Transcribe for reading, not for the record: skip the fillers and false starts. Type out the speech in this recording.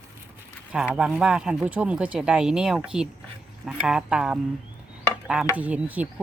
ค่ะหวังว่าท่านผู้ชมก็จะได้แนวคิดนะคะ ตามที่เห็นคลิป